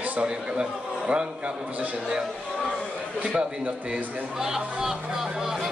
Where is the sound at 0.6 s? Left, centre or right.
Right.